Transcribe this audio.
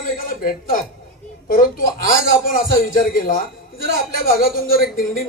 एकमेकाला भेटतात. परंतु आज आपण असा विचार केला की जर आपल्या भागातून जर एक दिंडी.